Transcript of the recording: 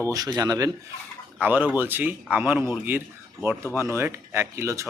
অবশ্যই জানাবেন। আবারও বলছি, আমার মুরগির বর্তমান ওয়েট 1 কিলো 6।